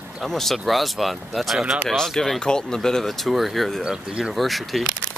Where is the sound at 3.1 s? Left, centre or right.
Centre.